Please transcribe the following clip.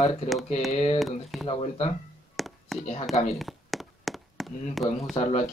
Creo que... ¿Dónde es que es la vuelta? Sí, es acá, miren. Podemos usarlo aquí.